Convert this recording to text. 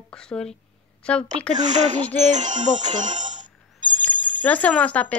Boxuri. Sau pică din 20 de boxuri. Lăsăm asta pe.